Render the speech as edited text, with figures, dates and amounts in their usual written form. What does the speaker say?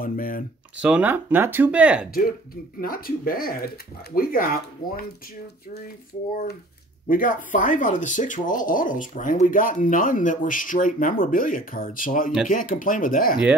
Man. So not too bad. Dude, not too bad. We got 1, 2, 3, 4. We got 5 out of the 6 were all autos, Brian. We got none that were straight memorabilia cards, so you can't complain with that. Yeah.